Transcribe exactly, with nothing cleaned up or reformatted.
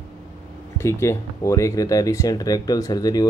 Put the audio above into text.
ठीक है। और एक रहता है recent rectal surgery.